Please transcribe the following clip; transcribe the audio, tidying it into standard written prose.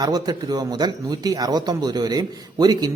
68 രൂപ മുതൽ 169 രൂപ വരെയും ഒരു